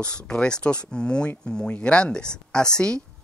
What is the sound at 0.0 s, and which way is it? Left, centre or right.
Speech, left.